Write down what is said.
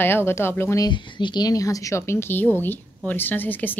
आया होगा तो आप लोगों ने यकीनन यहाँ से शॉपिंग की होगी। और इस तरह से इसके।